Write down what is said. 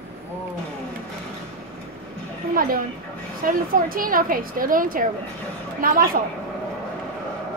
What am I doing? 7-14? Okay, still doing terrible. Not my fault.